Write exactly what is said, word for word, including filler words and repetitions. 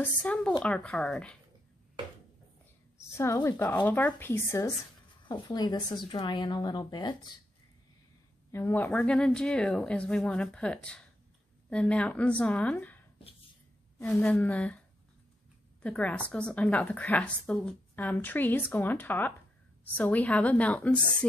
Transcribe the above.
Assemble our card. So we've got all of our pieces. Hopefully this is drying a little bit. And what we're gonna do is we wanna put the mountains on, and then the, the grass goes, I'm not the grass, the um, trees go on top. So we have a mountain